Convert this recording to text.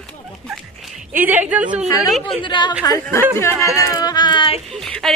এই যে একজন সুন্দরী। বন্ধুরা, ভালো আছো? Hello, hi. আর।